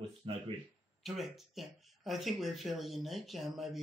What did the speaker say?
With no grid. Correct, yeah. I think we're fairly unique. Maybe